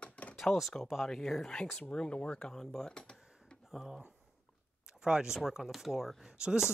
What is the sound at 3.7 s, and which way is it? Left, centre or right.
Speech, centre.